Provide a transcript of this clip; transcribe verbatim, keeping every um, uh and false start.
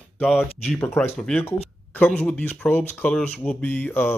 Dodge, Jeep, or Chrysler vehicles. Comes with these probes. Colors will be uh,